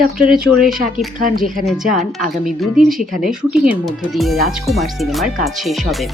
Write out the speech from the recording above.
হেলিকপ্টারে চড়ে শাকিব খান যেখানে যান, আগামী দুদিন সেখানে শুটিংয়ের মধ্য দিয়ে রাজকুমার সিনেমার কাজ শেষ হবে।